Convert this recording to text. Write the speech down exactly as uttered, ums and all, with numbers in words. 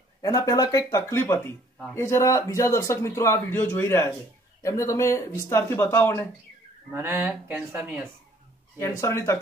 એના પહેલા કંઈક તકલીફ હતી, એ જરા બીજા દર્શક મિત્રો આ વિડીયો જોઈ રહ્યા છે એમને તમે વિસ્તારથી બતાવો ને. મને કેન્સરની કેન્સરની તકલીફ.